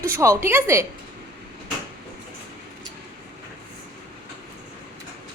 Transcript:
একটু সও, ঠিক আছে?